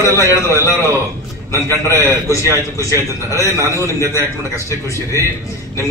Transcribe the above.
ಎಲ್ಲ ಹೇಳಿದ್ರು ಎಲ್ಲರೂ ನನ್ ಕಂಡ್ರೆ ಖುಷಿ ಆಯ್ತು, ಖುಷಿ ಆಯ್ತು ಅಂತ. ಅದೇ ನನಗೂ ನಿಮ್ ಜೊತೆ ಆಕ್ಟ್ ಮಾಡಕ್ ಅಷ್ಟೇ ಖುಷಿ ರೀ. ನಿಮ್ಗೆ.